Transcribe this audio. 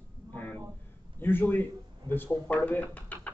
And usually this whole part of it.